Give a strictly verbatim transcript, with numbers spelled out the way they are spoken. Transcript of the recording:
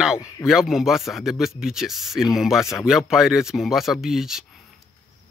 Now, we have Mombasa, the best beaches in Mombasa. We have Pirates, Mombasa Beach.